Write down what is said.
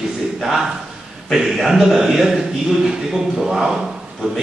Que se está peligrando la vida del testigo y que esté comprobado por medio.